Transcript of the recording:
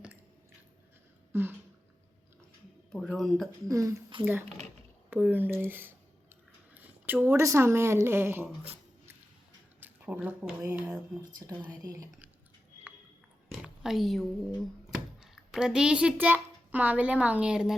പുഴുണ്ട്. ഇതാ പുഴുണ്ട് guys. ചൂട് സമയമല്ലേ. ഫുള്ള് പോയി, അത് മുറിച്ചിട്ട് കാര്യമില്ല. അയ്യോ, പ്രതീക്ഷിച്ച മാവിലെ മാങ്ങയായിരുന്നു.